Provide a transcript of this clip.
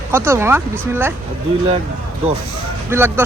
কত মামা? বিসমিল্লাহ। 2 লাখ 10। 2 লাখ 10।